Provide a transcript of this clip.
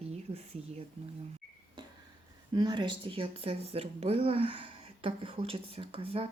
Їх з'єдную. Нарешті я це зробила, так і хочеться казати.